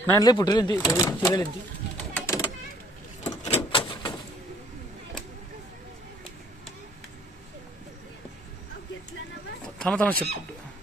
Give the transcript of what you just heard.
नाही, लय फुटेल ती, चिरेल ती. थांबा थांबा, शेपूट.